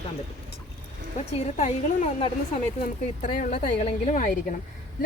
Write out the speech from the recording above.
പറ്റും. അപ്പോൾ ചീര തൈകൾ നടുന്ന സമയത്ത് നമുക്ക് ഇത്രയുള്ള തൈകളെങ്കിലും ആയിരിക്കണം.